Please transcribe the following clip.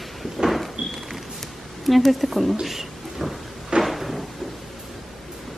Es este color.